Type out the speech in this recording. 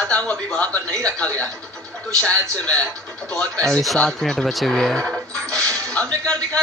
हूँ अभी वहाँ पर नहीं रखा गया है, तो शायद से मैं बहुत पैसे अभी 7 मिनट बचे हुए हैं। हमने कर दिखाया।